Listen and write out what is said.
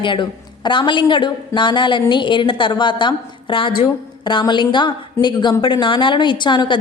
రామలింగడు నాణాలన్నీ ఏరిన తర్వాత రాజు, రామలింగ, నీకు గంపెడు నాణాలను ఇచ్చాను కదా.